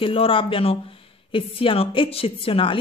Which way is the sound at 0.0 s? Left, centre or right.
Left.